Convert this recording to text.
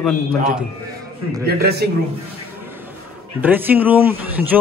बनती थी। ये dressing room. Dressing room जो।